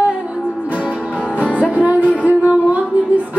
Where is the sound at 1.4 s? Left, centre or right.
Right.